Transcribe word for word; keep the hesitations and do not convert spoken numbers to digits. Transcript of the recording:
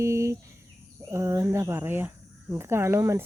എന്താ പറയുക, നിങ്ങൾക്ക് കാണുമ്പോൾ മനസ്സിലാവും.